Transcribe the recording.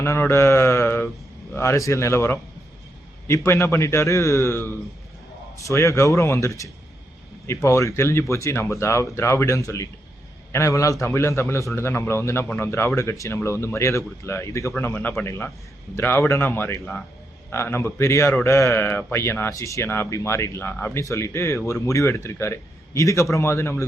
அண்ணனோட அரசியல் நிலவரம். இப்போ என்ன பண்ணிட்டாரு, சுய கௌரவம் வந்துருச்சு. இப்போ அவருக்கு தெரிஞ்சு போச்சு நம்ம திராவிடன்னு சொல்லிட்டு. ஏன்னா இவ்வளோ நாள் தமிழன் தமிழன் சொல்லிட்டு தான் நம்மளை வந்து என்ன பண்ணோம், திராவிட கட்சி நம்மளை வந்து மரியாதை கொடுக்கல. இதுக்கப்புறம் நம்ம என்ன பண்ணிடலாம், திராவிடனா மாறிடலாம், நம்ம பெரியாரோட பையனா சிஷ்யனா அப்படி மாறிடலாம் அப்படின்னு சொல்லிட்டு ஒரு முடிவு எடுத்திருக்காரு. இதுக்கப்புறமாவது நம்மளுக்கு.